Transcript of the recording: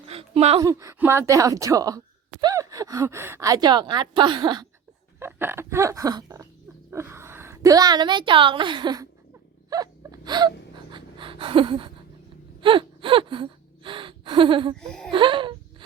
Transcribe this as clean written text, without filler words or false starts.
เมา เมาแต่เอาจอก เอาจอกอัดปาก ถือเอานะแม่จอกนะ